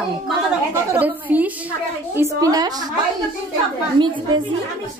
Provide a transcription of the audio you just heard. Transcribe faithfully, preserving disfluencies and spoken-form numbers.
এটা fish, spinach, mix veggie.